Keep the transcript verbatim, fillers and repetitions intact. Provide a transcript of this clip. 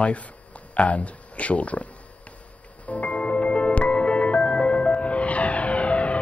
Wife and children.